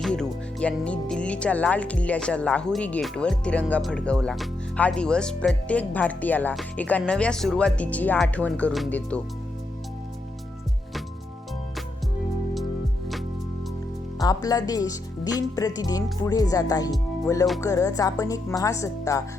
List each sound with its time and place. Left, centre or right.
0.0 s speech: centre
14.2 s speech: centre